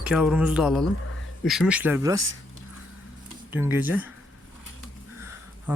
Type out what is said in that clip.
Yavrumuzu da alalım. Üşümüşler biraz. Dün gece.